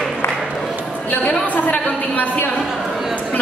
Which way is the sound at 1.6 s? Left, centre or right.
Left.